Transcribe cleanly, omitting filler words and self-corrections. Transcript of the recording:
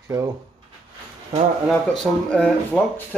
Cool. Right, and I've got some vlogs to